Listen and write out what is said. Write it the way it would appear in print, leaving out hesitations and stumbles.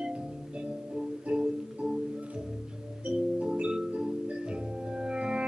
(no speech)